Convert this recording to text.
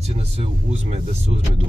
Da se uzme.